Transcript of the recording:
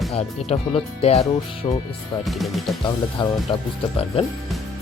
আর এটা হলো 1300 square kilometre, তাহলে ধারণাটা বুঝতে পারবেন।